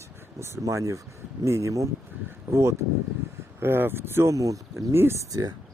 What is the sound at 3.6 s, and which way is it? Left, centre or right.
Speech, right.